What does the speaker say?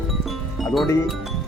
അതുകൊണ്ട് ഈ